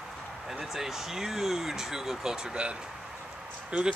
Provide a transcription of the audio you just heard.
And it's a huge hugelkultur bed.